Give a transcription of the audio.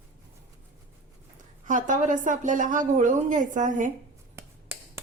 हातावर असं आपल्याला हा घोळवून घ्यायचा आहे.